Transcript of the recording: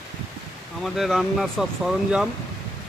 আমাদের রান্নার সব সরঞ্জাম।